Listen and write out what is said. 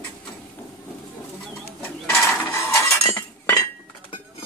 (no speech)